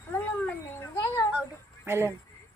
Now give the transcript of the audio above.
Alin?